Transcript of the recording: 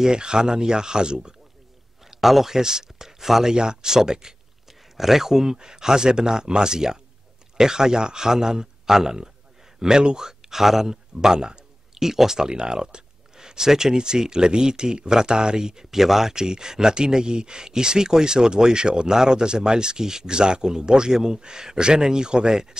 Hananija Hazub, Alohes Faleja Sobek, Rehum Hazebna Mazija, Ehaja Hanan Anan, Meluh Haran Bana i ostali narod. Svećenici, leviti, vratari, pjevači, natineji i svi koji se odvojiše od naroda zemaljskih k zakonu Božjemu, žene njihove,